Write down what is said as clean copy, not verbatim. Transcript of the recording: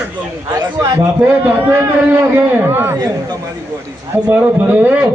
બાપો બાપો મારી વાગે. તમારી બોડી. મારો ભરો.